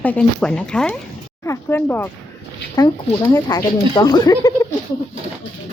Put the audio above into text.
ไปกันดีกว่านะคะ ค่ะ เพื่อนบอก ทั้งขู่ทั้งให้ถ่ายกันหนึ่งสองคน